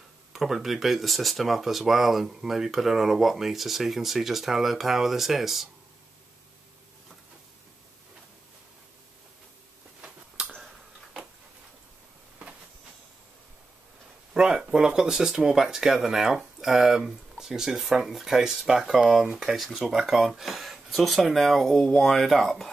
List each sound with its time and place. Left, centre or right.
0.3 s speech: centre
10.0 s a sound: centre
14.3 s speech: centre
19.5 s speech: centre